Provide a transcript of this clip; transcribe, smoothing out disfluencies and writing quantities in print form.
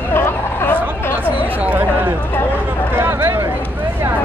Dat zie je zo. Ja, weet ik niet.